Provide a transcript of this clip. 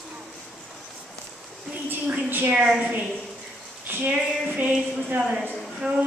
We too can share our faith. Share your faith with others. Fill